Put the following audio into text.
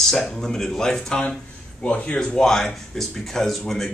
Set limited lifetime? Well, here's why. It's because when they